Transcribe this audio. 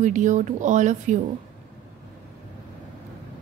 Video to all of you.